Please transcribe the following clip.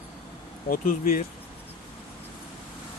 31.